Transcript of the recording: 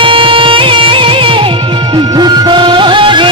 ଭୂପରେ।